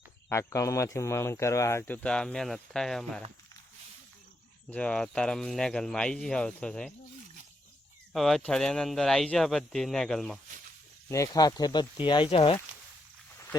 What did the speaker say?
આ કણમાંથી મણ કરવા હાટું તો આ મહેનત થાય અમારા. જો અત્યારે નેગલમાં આવી ગઈ હવે તો થાય. હવે અઠવાડિયાની અંદર આવી જાય બધી નેગલમાં, ને એક હાથે બધી આવી જાય.